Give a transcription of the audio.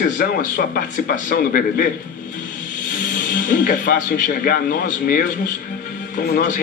Decisão a sua participação no BBB? Nunca é fácil enxergar nós mesmos como nós.